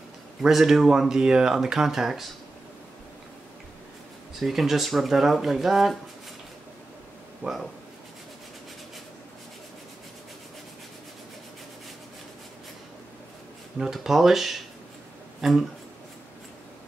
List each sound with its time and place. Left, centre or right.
0.4 s speech: centre
4.4 s speech: centre
7.4 s speech: right
14.0 s speech: centre